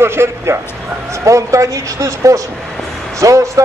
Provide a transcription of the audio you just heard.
Sierpnia w spontaniczny sposób został.